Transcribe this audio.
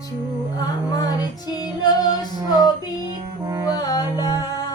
আমার ছিল সবই খুয়ালা।